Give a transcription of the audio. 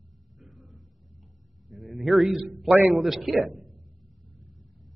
And here he's playing with this kid.